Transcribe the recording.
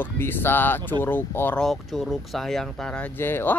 Bisa Curug Orok, Curug Sanghyang Taraje. Wah,